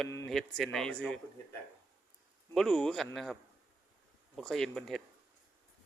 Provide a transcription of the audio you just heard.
นเฮ็ดเส้นไหนซื่อ เพิ่นเฮ็ดได้ บ่รู้คือกันนะครับ บ่เคยเห็นเพิ่นเฮ็ด